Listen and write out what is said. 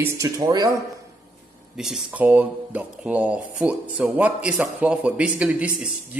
Tutorial. This is called the clawfoot. So what is a clawfoot? Basically, this is